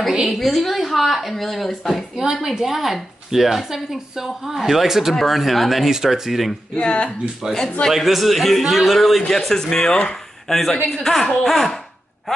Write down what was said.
Everything really, really hot and really, really spicy. You're like my dad. Yeah. He likes everything so hot. He likes it to burn him, and then he starts eating. Yeah. Do spicy. It's like, he literally gets his meal, and he's like, ha, ha, ha.